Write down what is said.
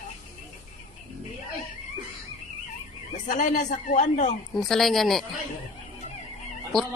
Nasalay na sa kuan dong. Nasalay gani.